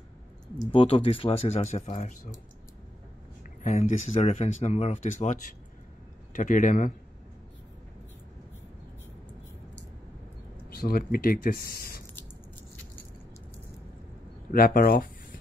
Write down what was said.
Both of these glasses are sapphire. So, and this is the reference number of this watch, 38 mm. So let me take this wrapper off.